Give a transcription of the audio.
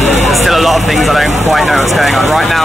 There's still a lot of things I don't quite know what's going on right now.